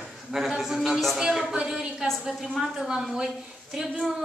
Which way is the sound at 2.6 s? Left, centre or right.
Centre.